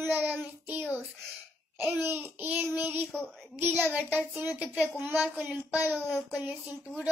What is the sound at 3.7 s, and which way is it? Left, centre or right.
Speech, centre.